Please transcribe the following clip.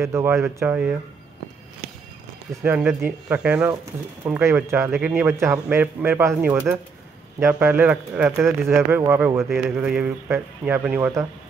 ये दो बाज बच्चा, ये इसने अंडे दिए रखे हैं ना, उनका ही बच्चा। लेकिन ये बच्चा मेरे पास नहीं हुए थे, जहाँ पहले रहते थे जिस घर पे, वहाँ पे हुए थे। ये देखो, ये भी यहाँ पे नहीं हुआ था।